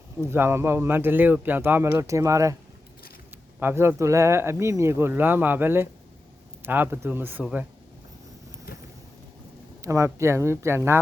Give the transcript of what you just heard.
ရွာမှာမဟုတ် မန္တလေးကို ပြန်သွားမယ်လို့ ထင်ပါတယ်။ ဘာဖြစ်လို့ သူလည်း အမိမြေကို လွမ်းမှာပဲလေ။ ဒါက ဘယ်သူမဆိုပဲ။ အမှ ပြန်ပြီး ပြန်နား။